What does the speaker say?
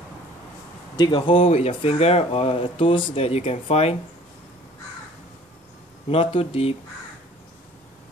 Dig a hole with your finger or tools that you can find. Not too deep.